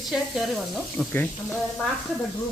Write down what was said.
കയറി വന്നു. നമ്മൾ മാസ്റ്റർ ബെഡ്റൂം.